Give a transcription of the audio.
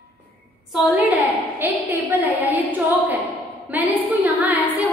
Solid है, एक table है या ये चौक है, मैंने इसको यहाँ ऐसे।